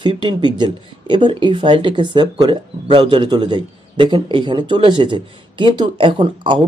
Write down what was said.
15 pixel. এবার এই ফাইলটাকে save করে ব্রাউজারে চলে যাই। দেখেন এইখানে চলে এসেছে, কিন্তু এখন।